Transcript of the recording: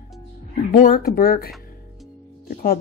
Bork. They're called.